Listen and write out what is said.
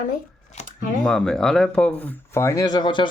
Mamy. Mamy, ale fajnie, że chociaż.